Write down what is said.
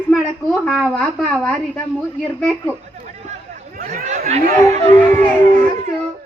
ಮಾಡಕ್ಕೂ ಹಾವ ಭಾವ ರಿದಮು ಇರ್ಬೇಕು. ನೀವು.